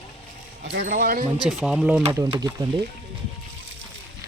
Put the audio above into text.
మంచి ఫామ్లో ఉన్నటువంటి గిత్తండి.